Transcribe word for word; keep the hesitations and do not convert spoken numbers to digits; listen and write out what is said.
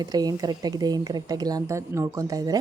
ಏನು ಕರೆಕ್ಟಾಗಿದೆ, ಏನು ಕರೆಕ್ಟಾಗಿಲ್ಲ ಅಂತ ನೋಡ್ಕೊತಾ ಇದ್ದಾರೆ.